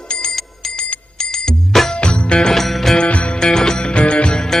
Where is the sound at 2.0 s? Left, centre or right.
Left.